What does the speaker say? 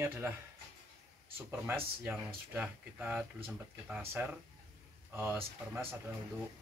Ini adalah Supermesh yang sudah kita dulu sempat kita share. Supermesh adalah untuk